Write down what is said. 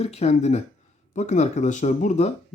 Kendine. Bakın arkadaşlar, burada.